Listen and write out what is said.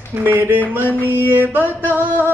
मेरे मन ये बता।